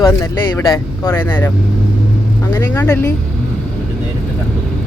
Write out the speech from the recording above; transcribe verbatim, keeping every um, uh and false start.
വന്നല്ലേ ഇവിടെ കുറേ നേരം അങ്ങനെ എങ്ങാണ്ടല്ലേ? നേരിട്ട് കണ്ടു.